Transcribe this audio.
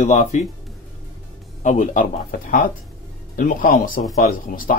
إضافي أبو الأربع فتحات، المقاومة 0.15.